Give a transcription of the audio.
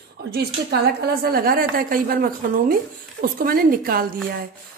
और जो इस पे काला काला सा लगा रहता है कई बार मखानों में, उसको मैंने निकाल दिया है।